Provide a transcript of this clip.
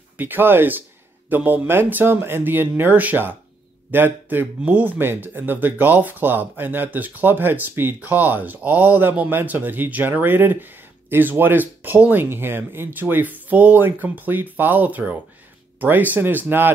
Because the momentum and the inertia that the movement and of the golf club and that this clubhead speed caused, all that momentum that he generated is what is pulling him into a full and complete follow-through. Bryson is not